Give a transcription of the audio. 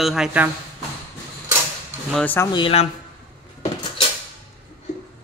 200 M65.